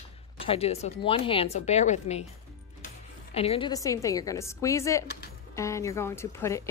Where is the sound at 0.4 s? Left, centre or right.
Centre.